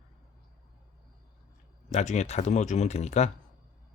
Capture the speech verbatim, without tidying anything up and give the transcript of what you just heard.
나중에 다듬어 주면 되니까.